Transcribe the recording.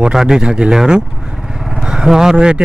বতাহ দি থাকিলে। আৰু এতিয়া।